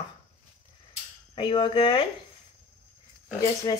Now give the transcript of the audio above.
Are you all good? You just missed.